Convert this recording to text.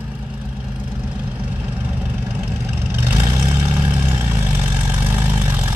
(no speech)